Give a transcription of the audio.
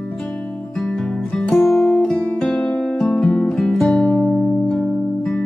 (no speech)